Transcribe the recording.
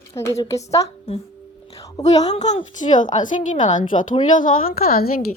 그게 좋겠어? 응. 그냥 한 칸 생기면 안 좋아. 돌려서 한 칸 안 생기게.